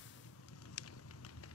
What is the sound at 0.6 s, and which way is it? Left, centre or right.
Fire, left.